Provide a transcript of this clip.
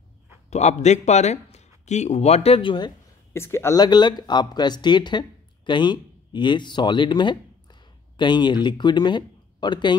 तो आप देख पा रहे हैं कि वाटर जो है इसके अलग अलग आपका स्टेट है, कहीं ये सॉलिड में है, कहीं ये लिक्विड में है और कहीं।